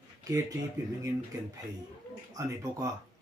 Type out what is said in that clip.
KTP hmingin ken phei a ni bawk a.